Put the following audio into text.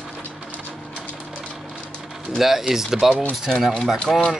That is the bubbles. Turn that one back on.